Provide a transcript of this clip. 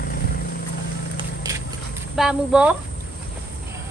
34.